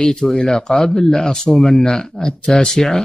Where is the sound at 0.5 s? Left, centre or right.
Centre.